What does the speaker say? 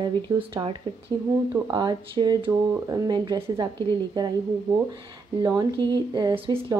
Video start करती हूँ। तो आज जो मैं ड्रेसेस आपके लिए लेकर आई हूँ वो लॉन की स्विस।